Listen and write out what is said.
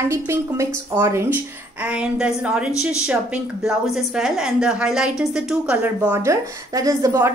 Candy pink mix orange, and there's an orangish pink blouse as well, and the highlight is the two color border. That is, the border.